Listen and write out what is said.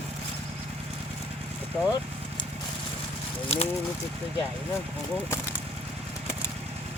กระโดด มีติดตัวใหญ่เรื่องของลูก